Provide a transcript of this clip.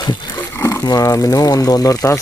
Minimum 1-1.5 ತಾಸು.